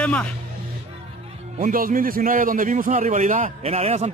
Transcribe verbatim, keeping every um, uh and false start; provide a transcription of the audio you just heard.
Un dos mil diecinueve donde vimos una rivalidad en Arena Santa.